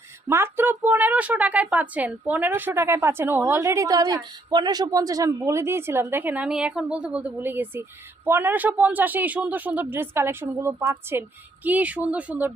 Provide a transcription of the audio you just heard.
মাত্র 1500 টাকায় পাচ্ছেন, 1500 টাকায় পাচ্ছেন। ও অলরেডি তো আমি 1550 আমি বলে দিয়েছিলাম, দেখেন আমি এখন বলতে বলতে ভুলে গেছি। 1550-এ এই সুন্দর সুন্দর ড্রেস কালেকশনগুলো পাচ্ছেন, কি সুন্দর সুন্দর।